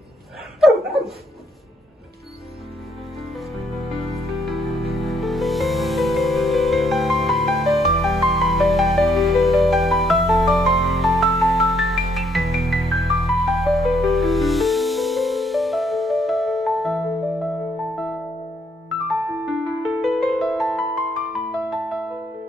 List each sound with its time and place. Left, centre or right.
0.6 s dog: centre
4.1 s music: centre
19.4 s music: centre